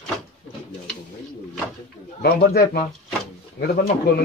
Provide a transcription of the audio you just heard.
Vâng, vẫn dệt mà. Người ta vẫn mặc quần.